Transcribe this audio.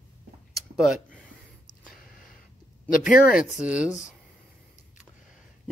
But the appearance is,